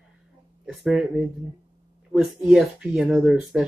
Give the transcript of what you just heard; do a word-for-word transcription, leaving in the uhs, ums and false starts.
Experimenting with E S P and other special.